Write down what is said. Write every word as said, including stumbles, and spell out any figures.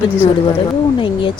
இன்னொரு தடவை உன்னை எங்கேயாச்சும்.